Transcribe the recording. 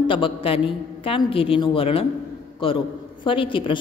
તબક્કાની કામગીરીનું વર્ણન કરો. ફરીથી પ્રશ્ન.